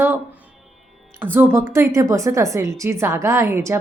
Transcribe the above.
जो भक्त इथे बसत असेल, जी जागा आहे, ज्या